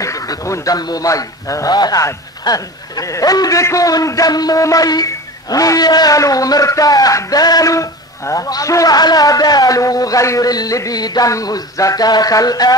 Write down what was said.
بيكون دمه مي. اللي بيكون دمه مي نياله مرتاح باله، شو على باله غير اللي بيدمه الزكاة خلقان.